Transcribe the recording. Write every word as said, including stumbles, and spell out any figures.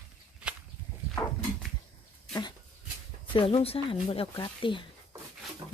อ่ะ เสือลุงซ่านบ่ได้เอากลับติ